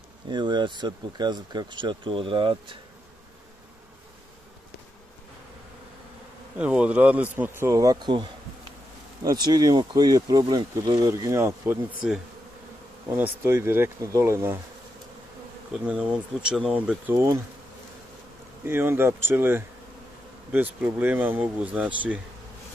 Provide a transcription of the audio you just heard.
Evo ja ću sad pokazati kako ću ja to odraditi. Evo, odradili smo to ovako. Znači vidimo koji je problem kod ove originalne podnice. Ona stoji direktno dole kod mene u ovom slučaju na ovom betonu. I onda pčele bez problema mogu, znači,